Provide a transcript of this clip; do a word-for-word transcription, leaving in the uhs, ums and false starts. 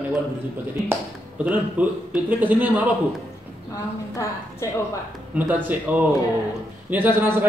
Dewan Jadi kebetulan Bu Fitri kesini mau apa, Bu? Mau minta C O, Pak. Minta C O. Ya. Ini saya senang sekali.